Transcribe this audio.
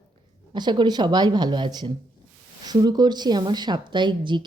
আশা করি সবাই ভালো আছেন। শুরু করছি আমার সাপ্তাহিক জিকে।